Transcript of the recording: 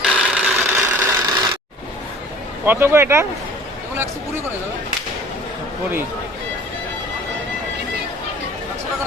কত গো এটা? এগুলো 120 করে দাদা। 20। 100 টাকা।